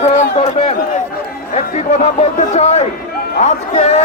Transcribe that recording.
গ্রহণ করবেন। একটি কথা বলতে চাই, আজকে।